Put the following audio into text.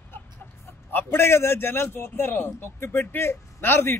అప్పుడే కదా జనాలు చూస్తారు. తొక్కి పెట్టి నారది.